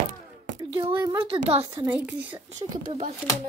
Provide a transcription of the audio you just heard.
Ljudi, ovo je možda dosta na igri. Čekaj, prebacimo na